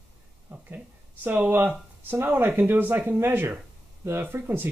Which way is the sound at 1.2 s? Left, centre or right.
Right.